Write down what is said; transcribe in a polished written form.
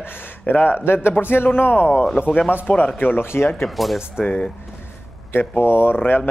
Era, de por sí el 1 lo jugué más por arqueología que por realmente.